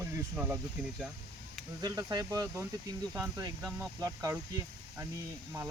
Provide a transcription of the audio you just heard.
दिसून आला जुकिनीच्या? रिझल्ट साहेब, 2 ते 3 दिवसानंतर एकदम प्लॉट काळोखी आणि माला.